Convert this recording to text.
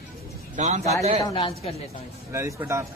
Dance आता है? Dance कर लेता हूँ। इस पर डांस।